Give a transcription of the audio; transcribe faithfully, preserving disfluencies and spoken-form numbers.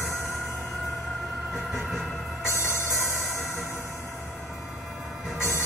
(no speech)